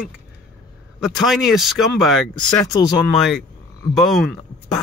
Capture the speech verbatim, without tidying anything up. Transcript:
The tiniest scumbag settles on my bone.